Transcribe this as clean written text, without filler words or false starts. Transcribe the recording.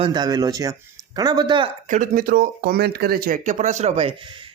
બંધ આવેલો છે. ઘણા બધા ખેડૂત મિત્રો કોમેન્ટ કરે છે કે પરાશરાભાઈ,